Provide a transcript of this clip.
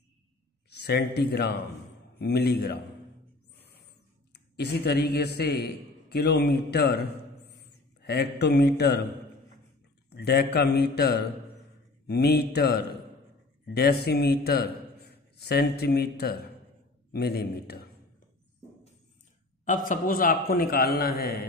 Centigram, milligram. इसी तरीके से kilometre, hectometre, decametre, metre, decimetre, centimetre, millimetre. अब सपोज आपको निकालना है।